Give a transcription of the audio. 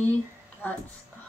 Cats.